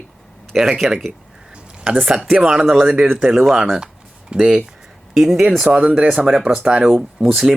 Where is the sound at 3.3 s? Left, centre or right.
Centre.